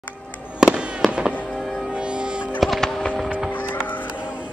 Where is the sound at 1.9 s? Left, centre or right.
Centre.